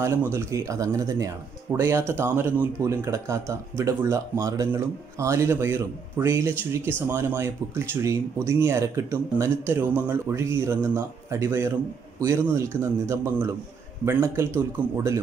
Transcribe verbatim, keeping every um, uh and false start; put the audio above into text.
കാലം മുതൽക്കേ അതങ്ങനെ തന്നെയാണ്. ഉടയാത്ത താമരനൂൽ പോലും കിടക്കാത്ത വിടവുള്ള മാറിടങ്ങളും ആലില വയറും പുഴയിലെ ചുഴിക്ക് സമാനമായ പുക്കിൽ ചുഴിയും ഒതുങ്ങിയ അരക്കെട്ടും നനുത്ത രോമങ്ങൾ ഒഴുകിയിറങ്ങുന്ന അടിവയറും ഉയർന്നു നിൽക്കുന്ന നിതംബങ്ങളും വെണ്ണക്കൽ തോൽക്കും ഉടലും.